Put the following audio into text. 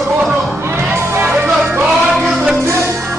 Because God is a